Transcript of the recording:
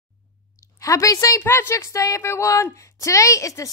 Happy St. Patrick's Day, everyone! Today is the